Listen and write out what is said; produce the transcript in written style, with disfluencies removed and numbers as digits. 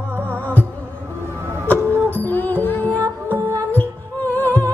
ลูกเปรียบเหมือนเพ